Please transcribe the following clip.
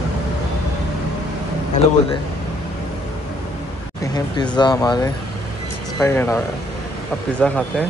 Hello बोल दे। हैं pizza हमारे एक्सपायरी आ गया, अब पिज़्ज़ा खाते हैं।